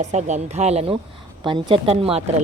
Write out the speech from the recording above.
రస గంధాలను పంచతన్మాత్రల.